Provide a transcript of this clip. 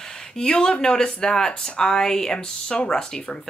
You'll have noticed that I am so rusty from